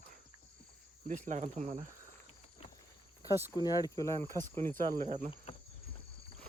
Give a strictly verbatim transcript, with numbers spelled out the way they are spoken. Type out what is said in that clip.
दिसला का तुम्हाला? खसकुनी अडकिवला आणि खसकुनी चाललोय आता.